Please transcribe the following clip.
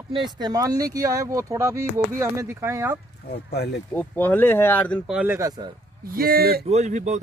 आपने इस्तेमाल नहीं किया है, वो थोड़ा भी, वो भी हमें दिखाएं आप। और पहले वो पहले है, 8 दिन पहले का सर। ये डोज भी बहुत।